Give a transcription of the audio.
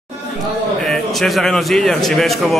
Cesare Nosiglia, arcivescovo